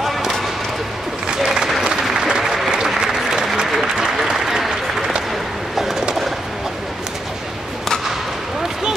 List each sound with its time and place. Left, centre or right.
1.4 s applause: centre
2.4 s applause: centre
3.0 s applause: centre
5.8 s bird: centre